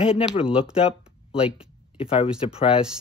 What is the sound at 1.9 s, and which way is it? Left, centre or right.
Speech, centre.